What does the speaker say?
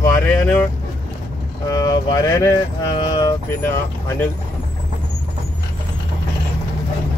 വരേനെ പിന്നെ.